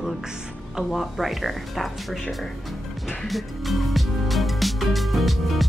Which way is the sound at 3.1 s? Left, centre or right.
Centre.